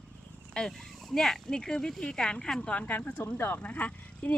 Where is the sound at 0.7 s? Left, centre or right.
Centre.